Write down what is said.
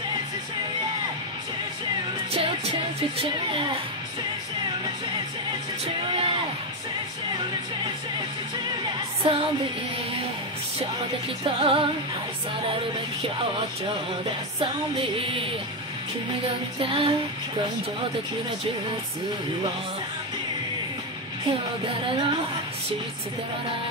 サンディ、正的と愛されるべき表情でサンディ、君が見た感情的なジュースをよだれの質で笑。